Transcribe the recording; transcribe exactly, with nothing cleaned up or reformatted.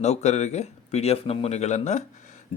ನೌಕರರಿಗೆ P D F ನಮೂನೆಗಳನ್ನು.